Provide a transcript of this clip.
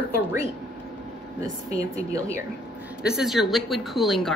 Three, this fancy deal here. This is your liquid cooling guard.